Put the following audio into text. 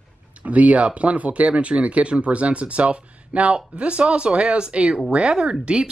The plentiful cabinetry in the kitchen presents itself. Now, this also has a rather deep